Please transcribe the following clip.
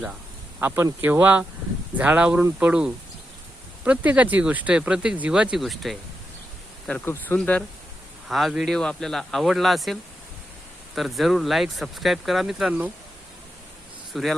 आपण केव्हा झाडावरून पडू, प्रत्येकाची गोष्ट आहे, प्रत्येक जीवाची गोष्ट आहे. तर खूप सुंदर हा व्हिडिओ आपल्याला आवडला असेल तर जरूर लाईक, सबस्क्राईब करा मित्रांनो. सूर्याला.